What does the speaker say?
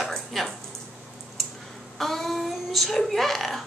You know. So yeah.